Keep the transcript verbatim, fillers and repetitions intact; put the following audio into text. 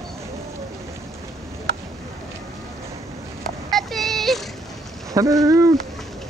Hello.